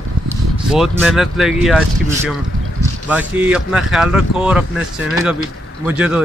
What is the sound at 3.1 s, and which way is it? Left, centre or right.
Speech, centre.